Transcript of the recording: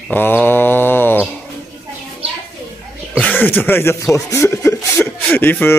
ああ。Try the pose. If